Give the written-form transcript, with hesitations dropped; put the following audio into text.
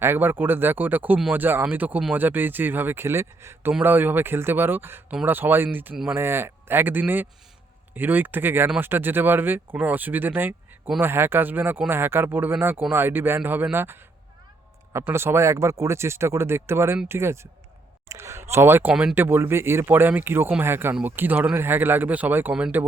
একবার করে দেখো, এটা খুব মজা। আমি তো খুব মজা পেয়েছি এইভাবে খেলে, তোমরাও এইভাবে খেলতে পারো। তোমরা সবাই মানে একদিনে হিরোইক থেকে গ্র্যান্ড মাস্টার যেতে পারবে, কোনো অসুবিধে নেই, কোনো হ্যাক আসবে না, কোনো হ্যাকার পড়বে না, কোনো আইডি ব্যান্ড হবে না। আপনারা সবাই একবার করে চেষ্টা করে দেখতে পারেন, ঠিক আছে? সবাই কমেন্টে বলবে এরপরে আমি কীরকম হ্যাক আনবো, কী ধরনের হ্যাক লাগবে, সবাই কমেন্টে।